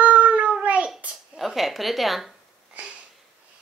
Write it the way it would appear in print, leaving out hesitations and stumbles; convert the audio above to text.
No, wait. Okay, put it down.